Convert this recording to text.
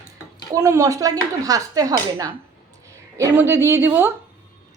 কোনো মশলা কিন্তু ভাজতে হবে না। এর মধ্যে দিয়ে দিব।